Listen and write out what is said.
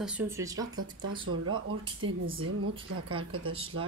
Adaptasyon sürecini atlattıktan sonra orkidenizi mutlaka arkadaşlar.